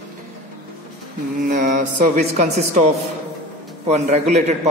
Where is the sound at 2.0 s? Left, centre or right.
Right.